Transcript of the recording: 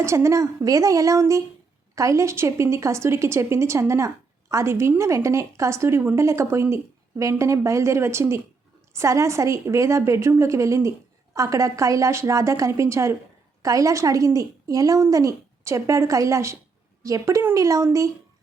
చందన, వేద ఎలా ఉంది? కైలాష్ చెప్పింది కస్తూరికి చెప్పింది చందన. అది విన్న వెంటనే కస్తూరి ఉండలేకపోయింది. వెంటనే బయలుదేరి వచ్చింది. సరాసరి వేద బెడ్రూమ్లోకి వెళ్ళింది. అక్కడ కైలాష్, రాధ కనిపించారు. కైలాష్ని అడిగింది ఎలా ఉందని. చెప్పాడు కైలాష్. ఎప్పటి నుండి ఇలా ఉంది?